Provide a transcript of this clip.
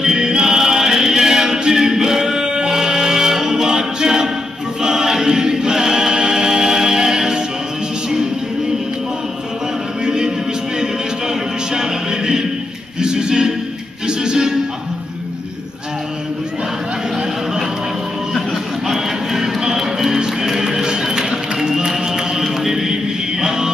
And I yelled timber, watch out for flying glass. There's a ceiling came in and the bottom fell out. I went into a spin and I started to shout, I've been hit. This is it, this is it. I've been hit. I was walking along, minding my business. Along came me.